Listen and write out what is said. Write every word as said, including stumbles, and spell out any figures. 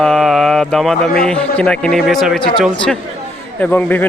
দামাদামি, কিনাকিনি, বেচাবেচি চলছে এবং বিভিন্ন।